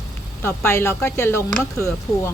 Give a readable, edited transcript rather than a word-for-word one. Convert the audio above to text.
ต่อไปเราก็จะลงมะเขือพวง